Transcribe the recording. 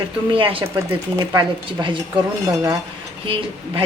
तर तुम्ही अशा पद्धतीने पालकची भाजी करून बघा. ही भाजी.